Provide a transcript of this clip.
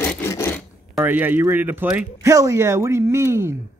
Alright, yeah, you ready to play? Hell yeah, what do you mean?